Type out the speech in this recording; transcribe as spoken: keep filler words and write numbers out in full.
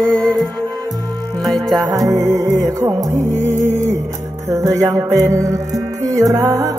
ในใจ ของพี่เธอยังเป็นที่รัก